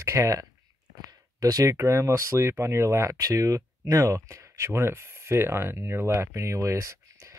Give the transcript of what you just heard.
Cat. Does your grandma sleep on your lap too? No, she wouldn't fit on your lap anyways.